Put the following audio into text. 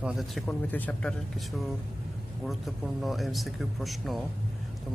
তোমাদের ত্রিকোণমিতি চ্যাপ্টারের কিছু গুরুত্বপূর্ণ এমসিকিউ প্রশ্ন।